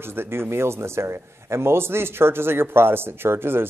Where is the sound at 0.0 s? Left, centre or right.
Right.